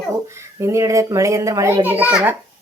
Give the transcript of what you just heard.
ನಿನ್ನೆ ಹಿಡ್ದೈತೆ ಮಳೆ ಅಂದ್ರೆ ಮಳೆ ಬರ್ಲಿಕತ್ತದ.